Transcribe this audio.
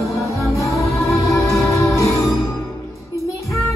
You may.